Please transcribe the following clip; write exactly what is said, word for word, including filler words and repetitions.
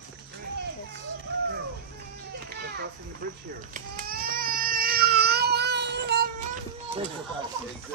We're crossing the bridge here.